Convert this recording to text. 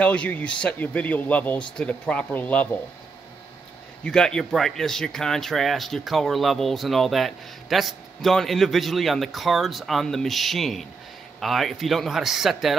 Tells you you set your video levels to the proper level. You got your brightness, your contrast, your color levels, and all that. That's done individually on the cards on the machine. If you don't know how to set that